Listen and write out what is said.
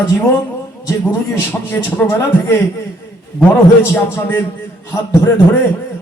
জীবন যে গুরুজির সঙ্গে ছোটবেলা থেকে বড় হয়েছি আপনাদের হাত ধরে ধরে।